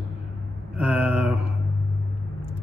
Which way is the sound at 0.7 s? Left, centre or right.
Centre.